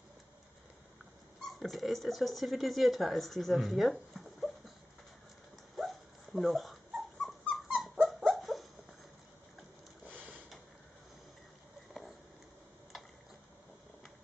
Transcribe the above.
Also er ist etwas zivilisierter als die Saphir. Noch.